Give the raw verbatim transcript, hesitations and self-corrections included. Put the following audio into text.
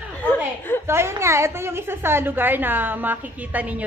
Okay. So, ayun nga. Ito yung isa sa lugar na makikita ninyo.